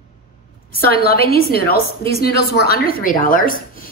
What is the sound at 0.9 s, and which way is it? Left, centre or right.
Speech, left.